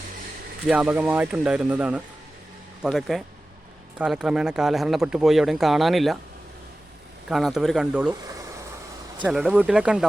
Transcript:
വ്യാപകമായിട്ടുണ്ടായിരുന്നതാണ്. അപ്പോൾ അതൊക്കെ കാലക്രമേണ കാലഹരണപ്പെട്ടു പോയി, എവിടെയും കാണാനില്ല. കാണാത്തവർ കണ്ടോളൂ. ചിലരുടെ വീട്ടിലൊക്കെ ഉണ്ടാവും.